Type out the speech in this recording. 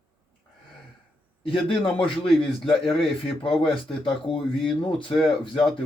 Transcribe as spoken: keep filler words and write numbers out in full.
Єдина можливість для Ерефії провести таку війну — це взяти.